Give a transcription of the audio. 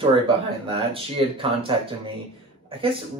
Story behind that, she had contacted me, I guess.